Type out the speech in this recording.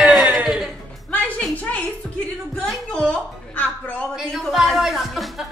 Mas, gente, é isso. O Quirino ganhou a prova. Ele não parou de tomar.